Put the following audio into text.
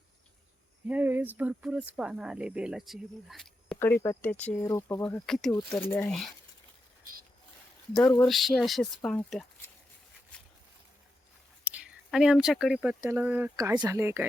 ह्यावेळेस भरपूरच पानं आले बेलाचे. हे बघा, कढीपत्त्याचे रोप बघा किती उतरले आहे. दरवर्षी असेच पांगत्या. आणि आमच्या कढीपत्त्याला काय झालंय काय?